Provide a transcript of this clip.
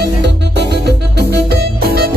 (no speech)